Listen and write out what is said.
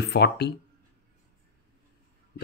40.